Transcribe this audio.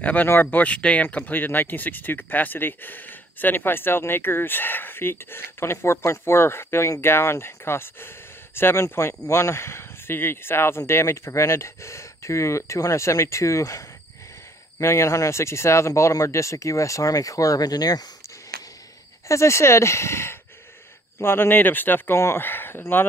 Evanore Bush Dam completed 1962, capacity 75,000 acres feet, 24.4 billion gallon, cost 7.1 thousand, damage prevented to 272,160,000, Baltimore District, U.S. Army Corps of Engineer. As I said, a lot of native stuff going, a lot